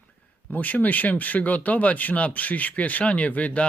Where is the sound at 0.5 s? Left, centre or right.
Left.